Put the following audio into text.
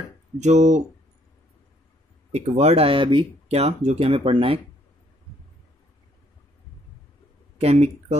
जो एक वर्ड आया अभी क्या, जो कि हमें पढ़ना है, केमिकल।